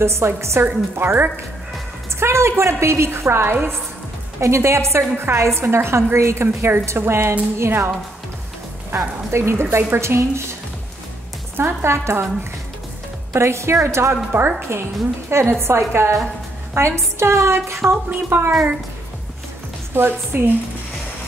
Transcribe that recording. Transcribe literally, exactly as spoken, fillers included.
This like certain bark. It's kind of like when a baby cries, and they have certain cries when they're hungry compared to when, you know, I don't know, they need their diaper changed. It's not that dog, but I hear a dog barking and it's like a, I'm stuck, help me bark. So let's see.